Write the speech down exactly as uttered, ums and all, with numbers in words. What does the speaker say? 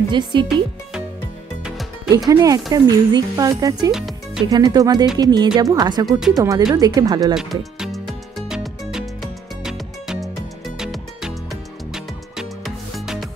City. এখানে একটা music park আছে, সেখানে তোমাদেরকে নিয়ে যাব। আশা করছি তোমাদেরও দেখে ভালো লাগবে।